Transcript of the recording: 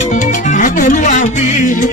Àánú Olúwa mi.